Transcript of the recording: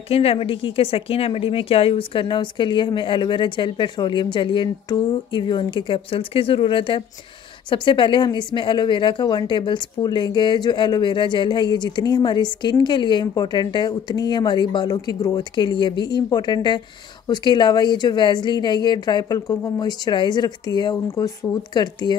Second remedy की कि second remedy में क्या यूज़ करना है, उसके लिए हमें aloe vera gel, petroleum jelly and 2 Evion के कैप्सूल्स की ज़रूरत है। सबसे पहले हम इसमें एलोवेरा का 1 टेबल स्पून लेंगे। जो aloe vera gel है ये जितनी हमारी स्किन के लिए इम्पोर्टेंट है उतनी ही हमारी बालों की ग्रोथ के लिए भी इम्पोर्टेंट है। उसके अलावा ये जो वैसलीन है ये ड्राई पलकों को मॉइस्चराइज़ रखती है, उनको सूद करती है।